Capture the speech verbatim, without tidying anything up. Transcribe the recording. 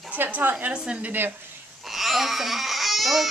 T- tell Addison to do. Addison, go.